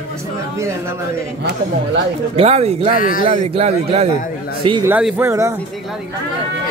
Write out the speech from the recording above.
Mira el nombre de... Más como Gladys. Gladys, Gladys, Gladys, Gladys, Gladys. Sí, Gladys fue, ¿verdad? Sí, Gladys.